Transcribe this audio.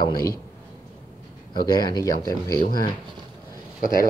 Đầu nỉ. Ok, anh hy vọng tụi em hiểu ha. Có thể là.